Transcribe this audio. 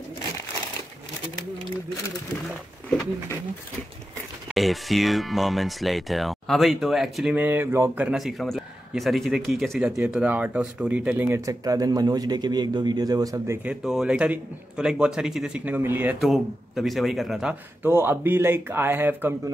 A few moments later. हाँ भाई, तो एक्चुअली मैं व्लॉग करना सीख रहा हूँ, मतलब ये सारी चीज़ें की कैसी जाती है, तो the art of story telling etcetera. Then Manoj Dey के भी एक दो वीडियोज़ है, वो सब देखे, तो लाइक बहुत सारी चीज़ें सीखने को मिली है, तो तभी से वही कर रहा था। तो अभी like I have come to